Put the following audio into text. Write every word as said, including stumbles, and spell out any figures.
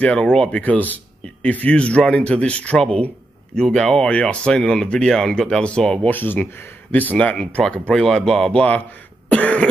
Out all right, because if you run into this trouble, you'll go, oh yeah, I've seen it on the video and got the other side washers and this and that and fucking preload, blah, blah.